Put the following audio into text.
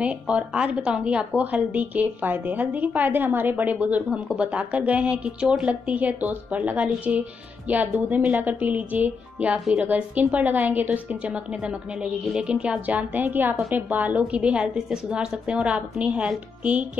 और आज बताऊंगी आपको हल्दी के फ़ायदे। हल्दी के फ़ायदे हमारे बड़े बुजुर्ग हमको बताकर गए हैं कि चोट लगती है तो उस पर लगा लीजिए, या दूध में मिलाकर पी लीजिए, या फिर अगर स्किन पर लगाएंगे तो स्किन चमकने दमकने लगेगी। लेकिन क्या आप जानते हैं कि आप अपने बालों की भी हेल्थ इससे सुधार सकते हैं और आप अपनी हेल्थ की